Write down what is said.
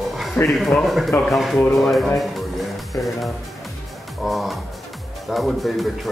Pretty poor. Not comfortable at all, eh, mate? Comfortable, yeah. Fair enough. Oh, that would be between.